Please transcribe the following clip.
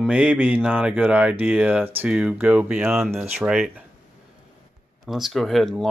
Maybe not a good idea to go beyond this, right? Let's go ahead and